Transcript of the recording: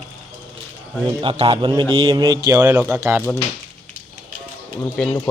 อากาศมันไม่ดี มันไม่เกี่ยวอะไรหรอก อากาศมันเป็นทุกคน